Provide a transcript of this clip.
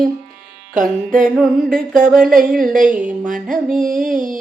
கந்தனுண்டு கவலை இல்லை மனமே.